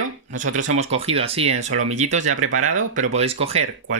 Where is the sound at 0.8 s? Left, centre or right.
Centre.